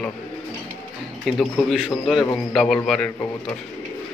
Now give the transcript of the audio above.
কিন্তু খুবই সুন্দর এবং ডাবল বারের কবুতর।